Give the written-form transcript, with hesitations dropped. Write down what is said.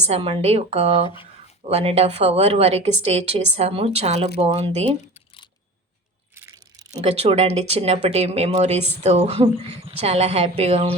చేసామండి. ఒక 1.5 అవర్ వరకు స్టే చేసాము. చాలా బాగుంది. ఇంకా చూడండి, చిన్నప్పటి మెమోరీస్తో చాలా హ్యాపీగా.